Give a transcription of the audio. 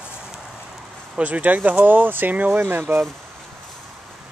Was we dug the hole, Samuel, wait a minute, bub.